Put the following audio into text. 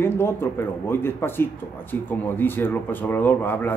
Otro, pero voy despacito, así como dice López Obrador, habla.